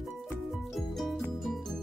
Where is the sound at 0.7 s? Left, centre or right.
Centre.